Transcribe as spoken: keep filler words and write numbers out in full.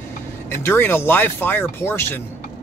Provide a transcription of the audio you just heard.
And during a live fire portion